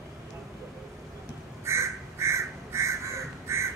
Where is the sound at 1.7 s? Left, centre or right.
Right.